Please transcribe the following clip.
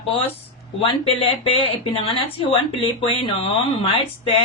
Tapos, Juan Felipe, ipinanganak si Juan Felipe noong March 10,